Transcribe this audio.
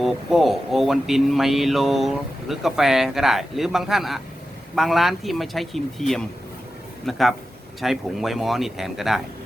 โก้โอวัลตินไมโลหรือกาแฟก็ได้ หรือบางท่านอ่ะบางร้านที่ไม่ใช้ครีมเทียม นะครับ ใช้ผงไวมอนี่แทนก็ได้